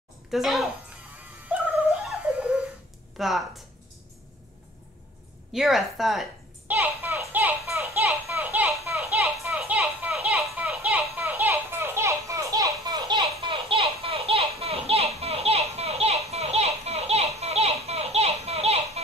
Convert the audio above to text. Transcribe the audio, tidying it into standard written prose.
Doesn't thought. You're a thought.